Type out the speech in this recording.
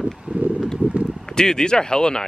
Dude, these are hella nice.